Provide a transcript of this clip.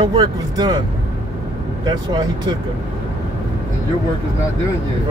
Your work was done. That's why he took him. And your work is not done yet.